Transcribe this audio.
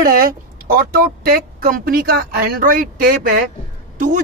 है, Autotech company का Android tape है, 2